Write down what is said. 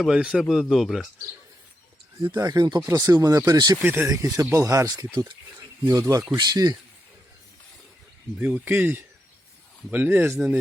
І все буде добре. І так він попросив мене перещепити якийсь болгарський тут. У нього два кущі. Гілкий, болезненний.